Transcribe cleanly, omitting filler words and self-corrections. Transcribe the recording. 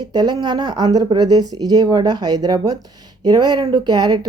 Telangana, Andhra Pradesh, Vijayawada, Hyderabad 22 carat.